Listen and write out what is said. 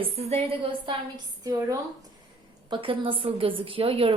Sizlere de göstermek istiyorum. Bakın nasıl gözüküyor. Yorum.